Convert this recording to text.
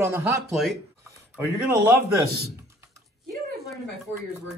On the hot plate. Oh, you're gonna love this. You know what I've learned in my 4 years working?